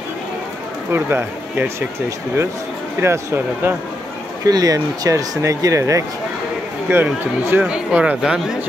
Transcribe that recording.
Burada gerçekleştiriyoruz. Biraz sonra da külliyenin içerisine girerek görüntümüzü oradan.